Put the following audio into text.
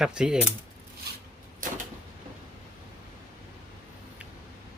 ครับ CM